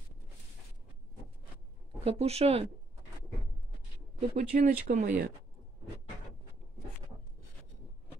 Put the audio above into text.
Капуша, капучиночка моя.